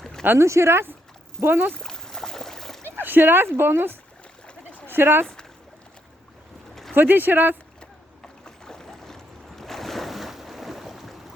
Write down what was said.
А ну ще раз. Бонус. Ще раз бонус. Ще раз. Ходи ще раз.